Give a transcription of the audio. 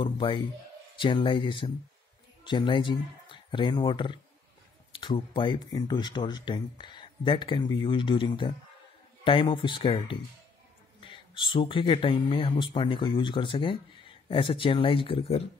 By channelizing rain water through pipe into storage tank that can be used during the time of scarcity. सूखे के time में हम उस पानी को यूज कर सकें, ऐसे चैनलाइज कर कर।